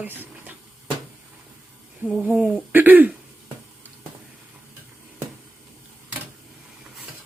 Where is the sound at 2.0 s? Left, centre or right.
Centre.